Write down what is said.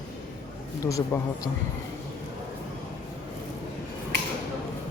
Дуже багато.